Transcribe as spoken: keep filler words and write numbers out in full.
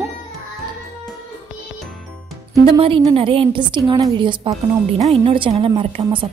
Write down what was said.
இந்த மாதிரி இன்னும் நிறைய இன்ட்ரெஸ்டிங்கான வீடியோஸ் பார்க்கணும் அப்படின்னா என்னோடய சேனலை மறக்காமல்.